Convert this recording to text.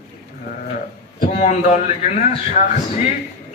Qo'mondonligini shaxsiy.